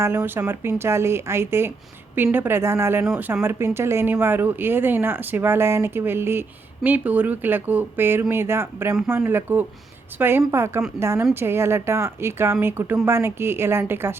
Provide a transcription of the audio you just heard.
సమర్పించాలి. అయితే పిండ ప్రదానాలను సమర్పించలేని వారు ఏదైనా శివాలయానికి వెళ్ళి మీ పూర్వీకులకు పేరు మీద బ్రాహ్మణులకు స్వయం పాకం దానం చేయాలట. ఇక మీ కుటుంబానికి ఎలాంటి కష్టాలు.